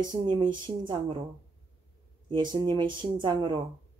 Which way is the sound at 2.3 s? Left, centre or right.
Centre.